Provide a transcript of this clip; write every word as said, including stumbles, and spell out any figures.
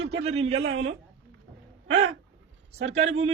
ದುಡ್ಡು ಕೊಡ್ತಾರೆ ನಿಮ್ಗೆಲ್ಲ ಅವನು? ಹಾ, ಸರ್ಕಾರಿ ಭೂಮಿ.